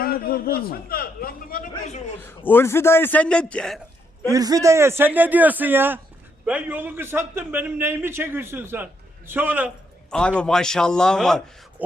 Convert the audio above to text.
Kırdın mı? Randımanı bozuk olsun. Ulfi dayı sen ne diyorsun ya? Ben yolu kısalttım, benim neyimi çekiyorsun sen? Sonra Abi maşallahın var.